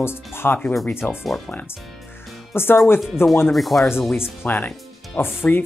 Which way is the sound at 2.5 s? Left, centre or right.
Left.